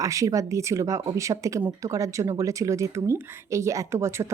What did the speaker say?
আশীর্বাদ দিয়েছিল বা অভিশাপ থেকে মুক্ত করার জন্য বলেছিল যে তুমি এই এত বছর।